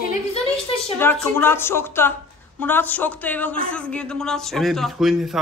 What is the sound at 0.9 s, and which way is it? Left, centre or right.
A woman's voice, centre.